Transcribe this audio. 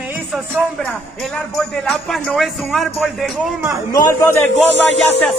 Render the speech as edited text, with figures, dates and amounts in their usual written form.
Me hizo sombra, el árbol de la paz no es un árbol de goma. No árbol de goma ya se